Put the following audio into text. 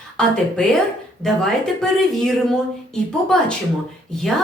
А тепер давайте перевіримо і побачимо, як